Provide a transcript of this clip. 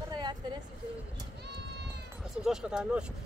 اصلا جاش خطرناک.